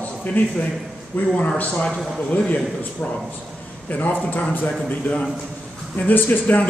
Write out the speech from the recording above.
If anything, we want our site to help alleviate those problems. And oftentimes that can be done. And this gets down to